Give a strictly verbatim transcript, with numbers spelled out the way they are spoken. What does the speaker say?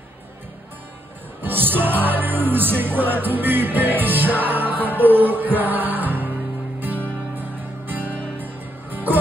Os olhos enquanto me beijava a boca.